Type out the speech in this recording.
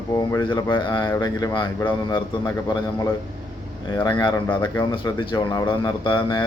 പോകുമ്പോൾ ചിലപ്പോൾ എവിടെയെങ്കിലും ഇവിടെ ഒന്ന് നിർത്തുന്നൊക്കെ പറഞ്ഞ് നമ്മൾ ഇറങ്ങാറുണ്ട്. അതൊക്കെ ഒന്ന് ശ്രദ്ധിച്ചോളണം. അവിടെ നിർത്താതെ നേരെ.